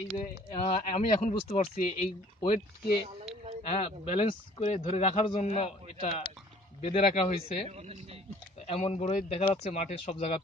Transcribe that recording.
এই যে আমি এখন বুঝতে পারছি এই ওয়েটকে ব্যালেন্স করে ধরে রাখার জন্য এটা বেঁধে রাখা হয়েছে। এমন বড়ই দেখা যাচ্ছে মাঠের সব জায়গা।